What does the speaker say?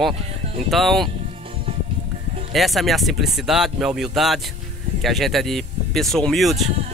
Então, essa é a minha simplicidade, minha humildade, que a gente é de pessoa humilde.